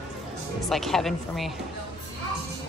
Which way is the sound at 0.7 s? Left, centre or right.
Centre.